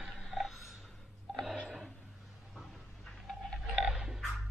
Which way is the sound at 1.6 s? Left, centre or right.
Centre.